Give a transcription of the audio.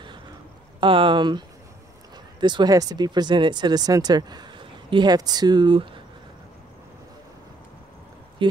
This what has to be presented to the center. You have to.